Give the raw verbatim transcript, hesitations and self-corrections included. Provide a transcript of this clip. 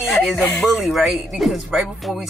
Is a bully, right? Because right before we